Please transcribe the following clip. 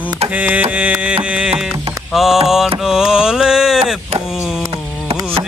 সুখে অনলে।